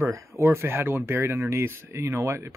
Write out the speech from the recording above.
Or if it had one buried underneath, you know what? It